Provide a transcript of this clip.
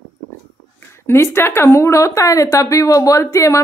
निष्ठा का मूड होता है ना तभी वो बोलती है।